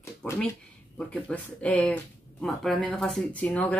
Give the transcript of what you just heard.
Que por mí, porque pues para mí es más fácil, si no.